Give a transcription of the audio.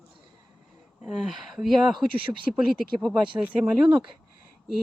Я хочу, щоб всі політики побачили цей малюнок.